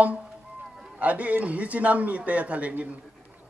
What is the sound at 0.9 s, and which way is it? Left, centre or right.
A man's voice, right.